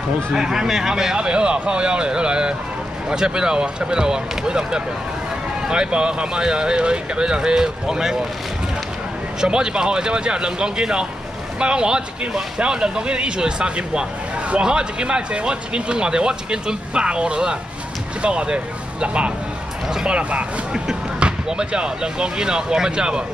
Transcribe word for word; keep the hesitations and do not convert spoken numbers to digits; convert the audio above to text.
还没还没还没好啊，靠腰咧，落来咧，啊，切别来我，切别来我，尾当变变。啊，彼包含啊，彼彼夹彼只彼黄的。上包一百块，这我食两公斤哦。莫讲我一斤无，听我两公斤的意思是三斤半。外口一斤莫济，我一斤准偌济，我一斤准百五落啊。这包偌济？六百，这包六百。我欲食两公斤哦，我欲食无？